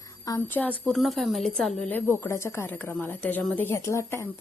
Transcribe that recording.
आमची आज पूर्ण फॅमिली चाललेली आहे बोकडाच्या कार्यक्रमाला. त्याच्यामध्ये घेतला टेम्पो.